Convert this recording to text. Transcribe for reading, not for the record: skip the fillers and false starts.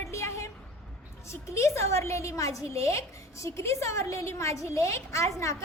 आहे. शिकली सवरलेली माझी लेक, शिकली सवरलेली माझी लेक आज नाका.